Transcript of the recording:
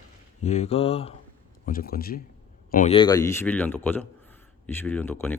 얘가 언제 건지? 얘가 21년도 거죠? 21년도 거니까.